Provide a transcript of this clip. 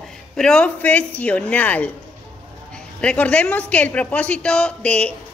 Profesional. Recordemos que el propósito de